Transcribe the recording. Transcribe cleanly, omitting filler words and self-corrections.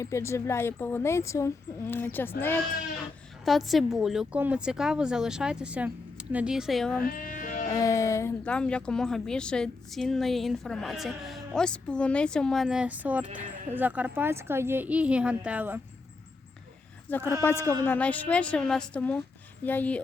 Підживляю полуницю, часник та цибулю. Кому цікаво, залишайтеся. Надіюся, я вам дам якомога більше цінної інформації. Ось полуниця у мене сорт Закарпатська є і Гігантела. Закарпатська вона найшвидше у нас, тому я її.